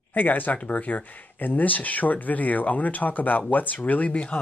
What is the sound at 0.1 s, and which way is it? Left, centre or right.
Speech, left.